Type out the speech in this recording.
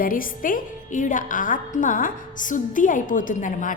ధరిస్తే ఈవిడ ఆత్మ శుద్ధి అయిపోతుందన్నమాట.